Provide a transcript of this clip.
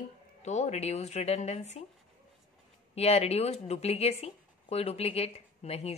तो reduced redundancy या reduced duplicacy, कोई डुप्लीकेट नहीं।